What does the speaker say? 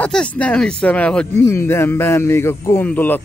Hát ezt nem hiszem el, hogy mindenben, még a gondolat.